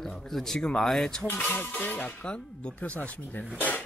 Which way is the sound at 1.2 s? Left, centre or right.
Left.